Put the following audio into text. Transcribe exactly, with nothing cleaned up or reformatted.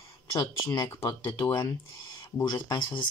Czy odcinek pod tytułem Budżet państwa.